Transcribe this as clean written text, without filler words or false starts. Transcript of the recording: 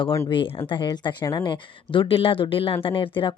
ತಗೊಂಡ್ವಿ ಅಂತ ಹೇಳಿದ ತಕ್ಷಣವೇ ದುಡ್ಡಿಲ್ಲ ದುಡ್ಡಿಲ್ಲ ಅಂತಲೇ ಇರ್ತೀರಾ.